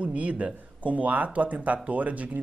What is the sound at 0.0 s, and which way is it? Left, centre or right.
Speech, right.